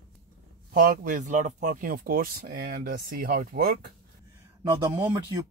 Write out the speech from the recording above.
Park, there's a lot of parking, of course, and see how it works. Now, the moment you